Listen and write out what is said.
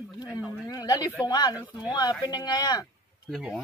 แล้วหลีฟงอ่ะ หลีฟงอ่ะ เป็นยังไงอ่ะ หลีฟง